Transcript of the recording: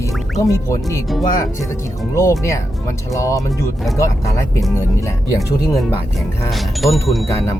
นก็มีผลอีกเพราะว่าเศรษฐกิจของโลกเนี่ยมันชะลอมันหยุดแล้วก็อัตราแลกเปลี่ยนเงินนี่แหละ อย่างช่วงที่เงินบาทแข็งค่านะต้นทุนการนำ